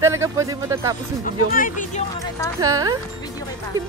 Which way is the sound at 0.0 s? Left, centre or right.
Centre.